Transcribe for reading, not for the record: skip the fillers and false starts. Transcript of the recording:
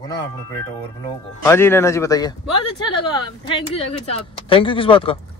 ना अपना पेट ओवरफ्लो को। हाँ जी नैना जी बताइए। बहुत अच्छा लगा, thank you Jakhar साहब। Thank you किस बात का?